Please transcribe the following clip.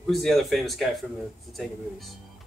Who's the other famous guy from the Taken movies?